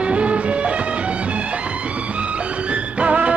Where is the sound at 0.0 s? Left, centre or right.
Right.